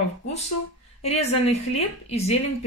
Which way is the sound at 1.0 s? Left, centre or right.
Centre.